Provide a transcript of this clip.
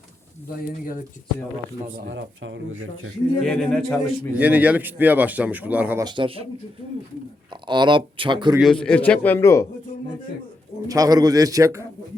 Bu da yeni gelip gitmeye başladı. Arap çakırgöz erkek. Yerine çalışmıyor. Yeni gelip gitmeye başlamış bu da arkadaşlar. Arap çakırgöz. Erkek mi Emre o? Erkek. Çakırgöz erkek.